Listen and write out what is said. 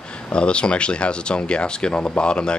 This one actually has its own gasket on the bottom that